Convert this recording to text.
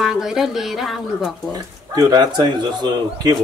उहाँ गएर लिएर आउनुभएको हो। त्यो रात चाहिँ जस्तो के।